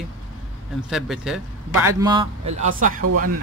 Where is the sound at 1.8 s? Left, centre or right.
Centre.